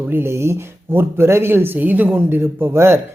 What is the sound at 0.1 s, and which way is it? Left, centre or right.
Speech, right.